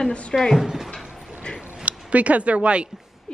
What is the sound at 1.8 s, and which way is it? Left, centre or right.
Speech, right.